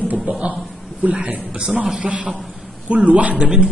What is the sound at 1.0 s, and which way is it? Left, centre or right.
A woman's voice, right.